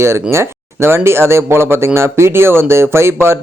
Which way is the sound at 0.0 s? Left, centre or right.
Right.